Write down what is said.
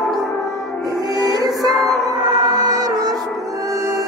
E salvar os